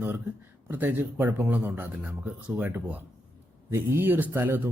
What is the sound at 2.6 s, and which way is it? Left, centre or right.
Speech, right.